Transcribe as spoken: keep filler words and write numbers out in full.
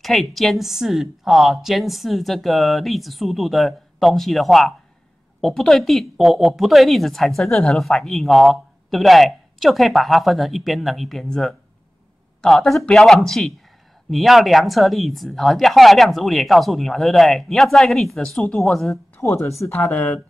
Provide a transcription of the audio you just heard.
可以监视啊，监视这个粒子速度的东西的话，我不对地我我不对粒子产生任何的反应哦，对不对？就可以把它分成一边冷一边热啊。但是不要忘记，你要量测粒子啊，后来量子物理也告诉你嘛，对不对？你要知道一个粒子的速度，或者是或者是它的。